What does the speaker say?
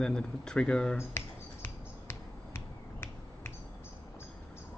Then it would trigger.